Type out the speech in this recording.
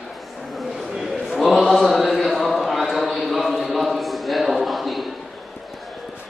وما الأثر الذي يترتب على كون إجراء من إجراءات الاستدلال أو التحقيق؟